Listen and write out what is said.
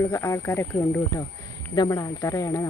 ആൾക്കാരൊക്കെ ഉണ്ട് കേട്ടോ. ഇത് നമ്മുടെ ആൽത്തറയാണ്.